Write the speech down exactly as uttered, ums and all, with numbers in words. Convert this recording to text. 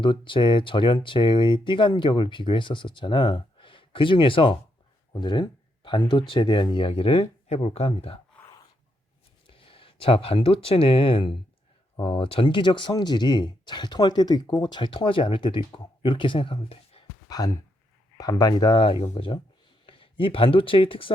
반도체, 절연체의 띠간격을 비교했었었잖아. 그 중에서 오늘은 반도체에 대한 이야기를 해볼까 합니다. 자, 반도체는 어, 전기적 성질이 잘 통할 때도 있고 잘 통하지 않을 때도 있고 이렇게 생각하면 돼. 반, 반반이다 이건 거죠. 이 반도체의 특성.